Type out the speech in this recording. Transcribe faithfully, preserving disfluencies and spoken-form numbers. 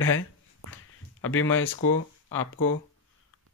है। अभी मैं इसको आपको।